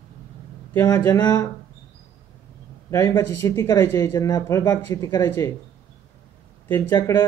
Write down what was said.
तेव्हा ज्यांना डाळिंबाची शेती करायची आहे, ज्यांना फळबाग शेती करायची आहे, त्यांच्याकडं.